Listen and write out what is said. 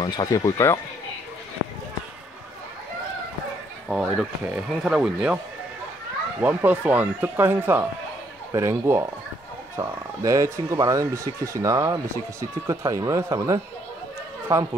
자세히 볼까요? 이렇게 행사를 하고 있네요. 1+1 특가 행사 베렝구어. 자, 내 친구 말하는 미시캐시나 미시캐시 티크타임을 사면은 사은.